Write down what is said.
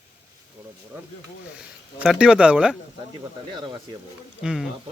போட போகிறோம். சட்டி பத்தாது போல. சட்டி பத்தாலே அரைவாசியாக போகும்.